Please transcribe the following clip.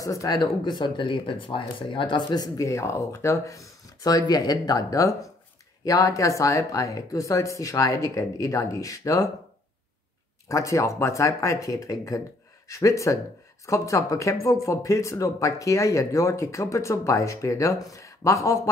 Ist eine ungesunde Lebensweise, ja, das wissen wir ja auch, ne? Sollen wir ändern, ne? Ja, der Salbei, du sollst dich reinigen innerlich, ne? Kannst ja auch mal Salbeitee trinken. Schwitzen. Es kommt zur Bekämpfung von Pilzen und Bakterien, ja, die Grippe zum Beispiel, ne? Mach auch mal